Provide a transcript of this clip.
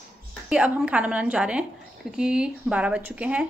अब हम खाना बनाने जा रहे हैं क्योंकि 12 बज चुके हैं।